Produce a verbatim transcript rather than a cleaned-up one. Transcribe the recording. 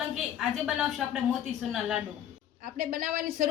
કે આજે બનાવશું આપણે મોતીચૂરના લાડુ. આપણે બનાવવાની શરૂ.